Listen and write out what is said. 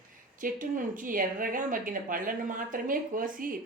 చెట్టు నుంచి ఎర్రగా మగ్గిన పళ్ళను మాత్రమే కోసి.